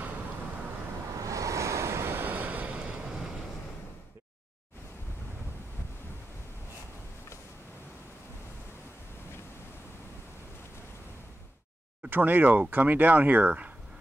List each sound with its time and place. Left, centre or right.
1.2 s waves: right
12.1 s speech: right